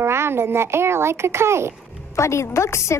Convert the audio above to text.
Around in the air like a kite. But he looks.